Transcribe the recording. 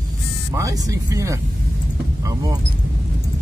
Mas, enfim, né? Vamos.